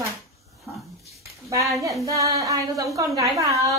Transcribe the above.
Bà nhận ra ai có giống con gái bà?